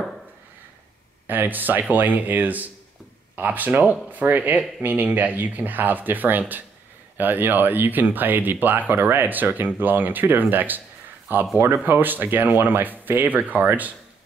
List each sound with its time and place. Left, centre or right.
1.2 s speech: right